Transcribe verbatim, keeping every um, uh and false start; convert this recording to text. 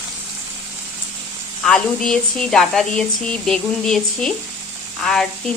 আলু দিয়েছি, ডাঁটা দিয়েছি, বেগুন দিয়েছি, আর তিন।